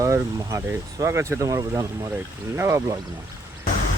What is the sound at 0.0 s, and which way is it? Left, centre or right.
Speech, centre.